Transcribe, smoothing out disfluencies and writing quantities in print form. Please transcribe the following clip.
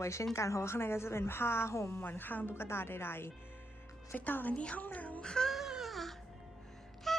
ไว้เช่นกันเพราะว่าข้างในก็จะเป็นผ้าห่มหมอนข้างตุ๊กตาใดๆ ไปต่อกันที่ห้องน้ำค่ะ